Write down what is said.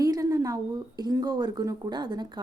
ನೀರನ್ನು ನಾವು ಹಿಂಗೋವರೆಗೂ ಕೂಡ ಅದನ್ನು.